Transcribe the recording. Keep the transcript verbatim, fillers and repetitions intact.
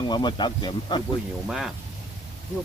ว่ามาตักเต็ม คือบ่หิวมาก